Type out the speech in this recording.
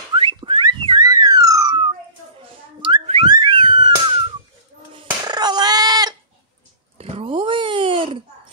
Robert. Robert.